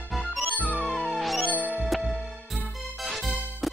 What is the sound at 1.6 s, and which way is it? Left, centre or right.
Music, right.